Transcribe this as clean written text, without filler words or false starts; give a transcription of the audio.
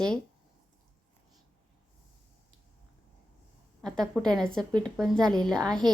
आता फुटाण्याचं पीठ पण झालेलं आहे.